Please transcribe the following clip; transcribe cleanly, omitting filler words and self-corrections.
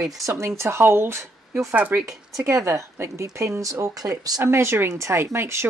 Something to hold your fabric together. They can be pins or clips. A measuring tape. Make sure